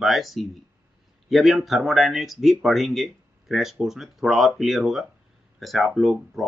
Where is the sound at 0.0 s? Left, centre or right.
Centre.